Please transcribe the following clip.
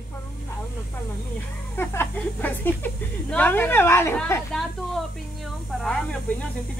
Para un lado no están las mías. Pues sí. No, a mí me vale. Da tu opinión para. Ah, mi opinión científica.